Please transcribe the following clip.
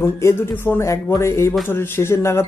এবং এই দুটি ফোন একবারে এই বছরের শেষের নাগাদ।